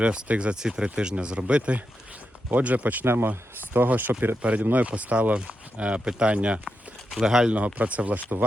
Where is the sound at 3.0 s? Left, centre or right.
Right.